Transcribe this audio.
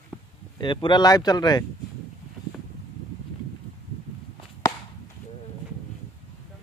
ये पूरा लाइव चल रहा है।